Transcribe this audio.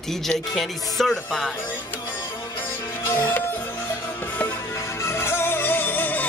DJ Candy certified.